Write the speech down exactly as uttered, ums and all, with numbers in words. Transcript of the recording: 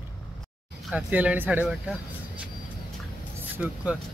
ରାତି ହେଲାଣି ସାଢ଼େ ବାରଟା। ସୁଖ।